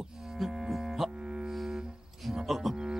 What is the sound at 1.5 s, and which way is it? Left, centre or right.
Music, centre.